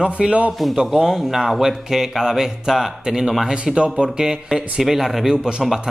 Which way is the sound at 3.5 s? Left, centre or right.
Right.